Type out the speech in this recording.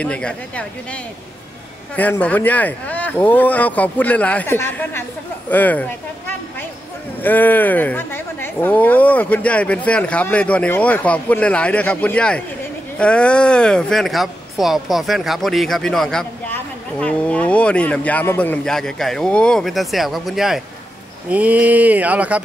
นี่ก็ เจ้าอยู่ใน แม่นบ่คุณยาย โอ้ เอา ขอบคุณหลายๆ ตลาดบ้านหันสำรวจ เออ ไปท่านไป เออ วันไหนวันไหน โอ้ย คุณยายเป็นแฟนคลับเลยตัวนี้ โอ้ย ขอบคุณหลายๆ เด้อครับ คุณยาย เออ แฟนคลับ พ่อแฟนคลับพอดีครับพี่น้องครับ โอ้ นี่น้ำยา มาเบิ่งน้ำยาไกลๆ โอ้ เป็นตาแซ่บครับคุณยาย นี่ เอาละครับ